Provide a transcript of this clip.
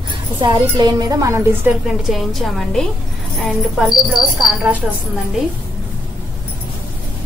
Sari plain మీద మనం digital print చేయించామండి. And పళ్ళు బ్లౌజ్ కాంట్రాస్ట్ వస్తుందండి.